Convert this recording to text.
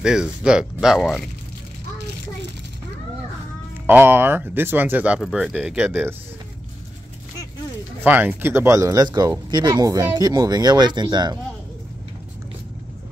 This, look, that one. Or this one says happy birthday. Get this. Fine, keep the balloon. Let's go. Keep it moving. Keep moving. You're wasting time.